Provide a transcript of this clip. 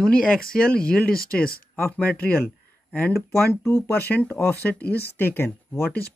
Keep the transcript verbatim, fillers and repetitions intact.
Uniaxial yield stress of material and point two percent offset is taken. What is